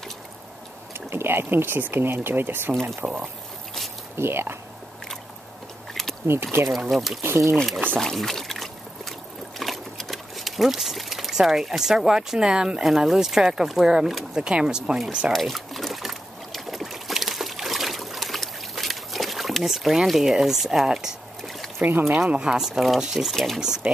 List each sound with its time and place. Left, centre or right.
0.9 s speech: right
3.0 s speech: centre
4.2 s speech: right
6.2 s speech: right
6.7 s speech: centre
7.2 s speech: right
7.5 s speech: centre
15.3 s trickle: centre
21.4 s a sound: centre
22.3 s speech: centre